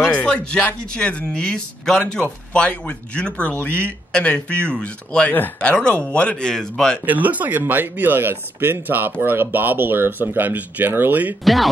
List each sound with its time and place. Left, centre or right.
0.0 s speech: centre
7.1 s speech: right
11.4 s speech: centre